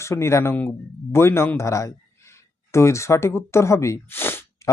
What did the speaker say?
199 নং ধারায়। তো এর সঠিক উত্তর হবে।